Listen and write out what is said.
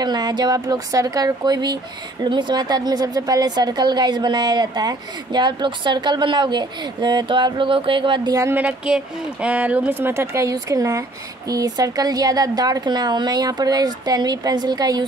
करना है। जब आप लोग सर्कल कोई भी लुमिस मेथड में सबसे पहले सर्कल गाइस बनाया जाता है। जब आप लोग सर्कल बनाओगे तो आप लोगों को एक बात ध्यान में रख के लुमिस मेथड का यूज़ करना है कि सर्कल ज़्यादा डार्क ना हो। मैं यहाँ पर guys 10B pencil का यूज़।